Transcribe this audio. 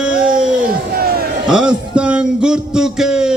హస్తం గుర్తుకే.